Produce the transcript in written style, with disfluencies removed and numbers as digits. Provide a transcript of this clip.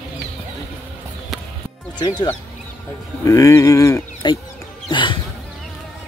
Ai.